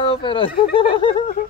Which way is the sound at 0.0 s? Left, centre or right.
Left.